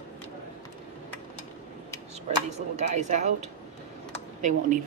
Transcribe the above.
Spread these little guys out. They won't need